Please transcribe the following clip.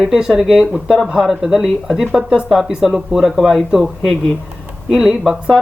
ಬ್ರಿಟಿಷರಿಗೆ ಉತ್ತರ ಭಾರತದಲ್ಲಿ ಅಧಿಪತ್ಯ ಸ್ಥಾಪಿಸಲು ಪೂರಕವಾಯಿತು ಹೇಗೆ? ಇಲ್ಲಿ ಬಕ್ಸಾರ್.